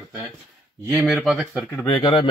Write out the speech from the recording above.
करते हैं। ये मेरे पास एक सर्किट ब्रेकर है।